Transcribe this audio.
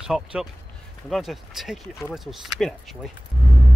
Hopped up. I'm going to take it for a little spin actually.